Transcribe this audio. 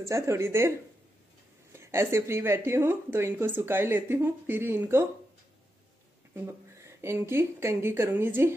सोचा थोड़ी देर ऐसे फ्री बैठी हूँ तो इनको सुखाई लेती हूँ, फिर इनकी कंघी करूंगी जी।